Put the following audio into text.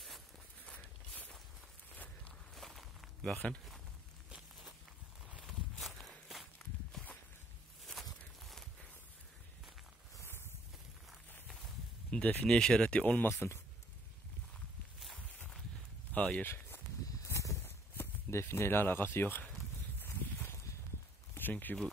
Bakın. Define işareti olmasın. Hayır. Define ile alakası yok. Çünkü bu